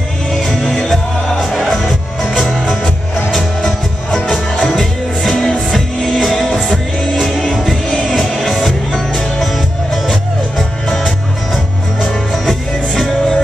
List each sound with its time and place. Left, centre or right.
0.3 s music: centre
1.4 s music: centre
5.7 s music: centre
11.1 s music: centre